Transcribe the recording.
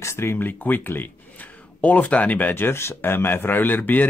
Extremely quickly. All of the Honeybadgers have roller bearings.